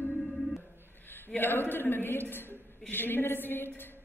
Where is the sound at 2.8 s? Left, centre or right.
Left.